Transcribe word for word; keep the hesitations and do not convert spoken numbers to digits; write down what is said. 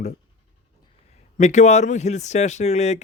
മിക്കവാറും ഹിൽ സ്റ്റേഷനുകളിലേക്ക്.